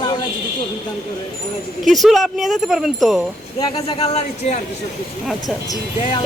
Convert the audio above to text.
কিছু লাভ নিয়ে যেতে পারবেন তো? দেখা যাক, আল্লাহর ইচ্ছে আর কি সব কিছু। আচ্ছা আচ্ছা।